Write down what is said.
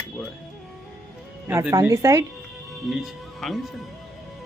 গোড়ায়। আর ফাঙ্গিসাইড? নিচে ফাঙ্গিসাইড।